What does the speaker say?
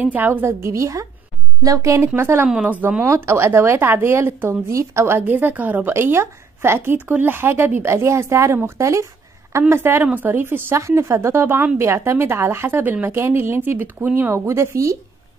انت عاوزة تجيبيها، لو كانت مثلا منظمات أو أدوات عادية للتنظيف أو أجهزة كهربائية، فأكيد كل حاجة بيبقى ليها سعر مختلف. اما سعر مصاريف الشحن فده طبعا بيعتمد على حسب المكان اللي انت بتكوني موجودة فيه.